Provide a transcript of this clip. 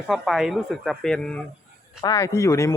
เข้าไปรู้สึกจะเป็นป้ายที่อยู่ใน